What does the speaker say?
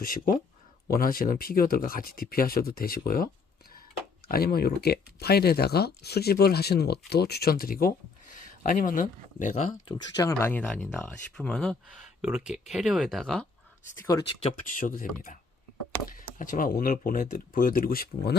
두시고 원하시는 피규어들과 같이 DP 하셔도 되시고요. 아니면 이렇게 파일에다가 수집을 하시는 것도 추천드리고, 아니면은 내가 좀 출장을 많이 다닌다 싶으면은 이렇게 캐리어에다가 스티커를 직접 붙이셔도 됩니다. 하지만 오늘 보여드리고 싶은 거는